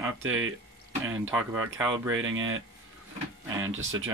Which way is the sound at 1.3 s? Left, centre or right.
Centre.